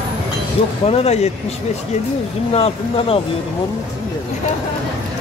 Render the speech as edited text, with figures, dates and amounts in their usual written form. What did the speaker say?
Yok, bana da 75 geliyor, üzümün altından alıyordum, onun için dedim.